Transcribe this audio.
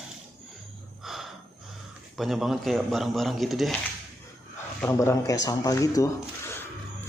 Banyak banget kayak barang-barang gitu deh. Barang-barang kayak sampah gitu.